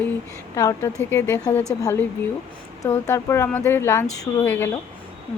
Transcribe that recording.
টাওয়ারটা থেকে দেখা যাচ্ছে ভালোই ভিউ। তো তারপর আমাদের লাঞ্চ শুরু হয়ে গেল।